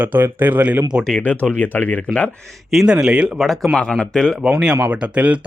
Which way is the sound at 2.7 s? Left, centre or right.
Centre.